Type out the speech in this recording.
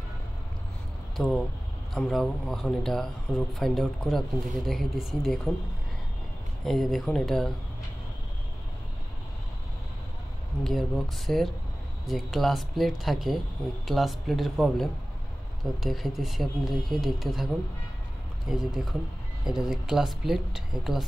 তো আমরাও এখন এটা রোগ ফাইন্ড আউট করে আপনাদেরকে দেখাইতেছি। দেখুন, এই যে দেখুন, এটা গিয়ার বক্সের যে ক্লাচ প্লেট থাকে, ওই ক্লাচ প্লেটের প্রবলেম। তো দেখাইতেছি আপনাদেরকে, দেখতে থাকুন। এই যে দেখুন, এটা যে ক্লাচ প্লেট, এই ক্লাচ